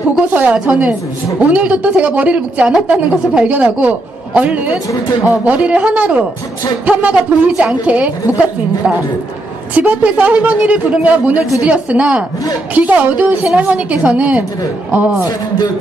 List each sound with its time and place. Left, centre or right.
0.3 s a woman's voice: centre
9.8 s a woman's voice: right